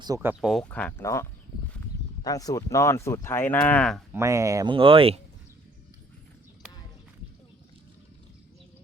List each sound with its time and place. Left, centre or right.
0.0 s speech: centre
0.6 s speech: centre
4.1 s speech: centre